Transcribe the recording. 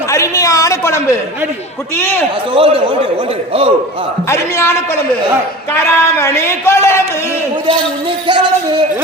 அருமையான குழம்பு குட்டி. அருமையான குழம்பு, காராமணி குழம்பு. கிழம்பு.